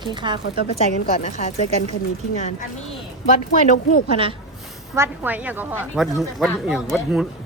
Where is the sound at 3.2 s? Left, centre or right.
Left.